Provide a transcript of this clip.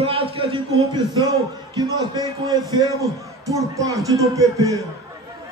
Práticas de corrupção que nós bem conhecemos por parte do PT.